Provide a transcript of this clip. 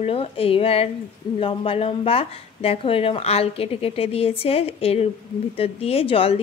এইবার লম্বা লম্বা দেখো এরকম আল কেটে কেটে দিয়েছে, এর ভিতর দিয়ে জল।